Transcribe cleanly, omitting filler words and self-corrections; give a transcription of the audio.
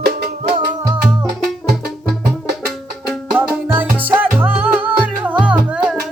ভাবি নাই সে ঘর হবে।